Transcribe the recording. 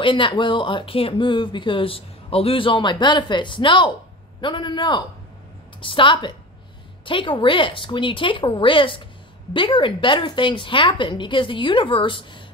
In that, well, I can't move because I'll lose all my benefits. No, no, no, no, no. Stop it. Take a risk. When you take a risk, bigger and better things happen because the universe